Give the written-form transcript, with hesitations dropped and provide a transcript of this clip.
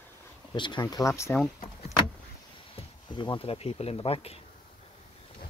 which can collapse down if you want to let people in the back.